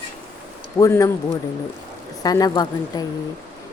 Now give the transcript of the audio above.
పూర్ణం బూరెలు చాలా బాగుంటాయి.